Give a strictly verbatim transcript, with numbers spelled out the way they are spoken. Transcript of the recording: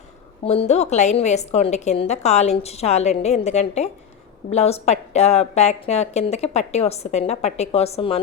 ముందు ఒక లైన్ వేసుకోండి కింద, కాలు ఇంచు చాలండి. ఎందుకంటే బ్లౌజ్ పట్ బ్యాక్ కిందకి పట్టి వస్తుందండి. ఆ పట్టి కోసం మనం.